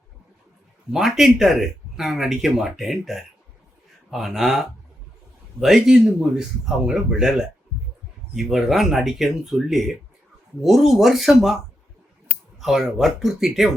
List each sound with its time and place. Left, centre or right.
0.9 s speech: centre